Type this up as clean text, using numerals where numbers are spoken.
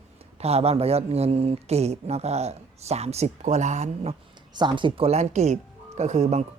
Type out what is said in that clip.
ຖ້າບ້ານບ່າວຍອດເงิນກີບເນາະ ກໍ 30 กว่าล้านเนาะ 30 กว่าล้านกีบ ก็คือบาง